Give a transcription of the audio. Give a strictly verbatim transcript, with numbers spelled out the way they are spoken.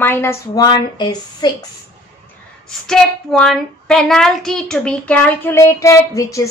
Minus one is six. Step one, penalty to be calculated, which is